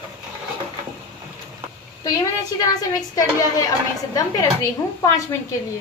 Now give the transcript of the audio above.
तो ये मैंने अच्छी तरह से मिक्स कर लिया है। अब मैं इसे दम पे रख रही हूँ 5 मिनट के लिए।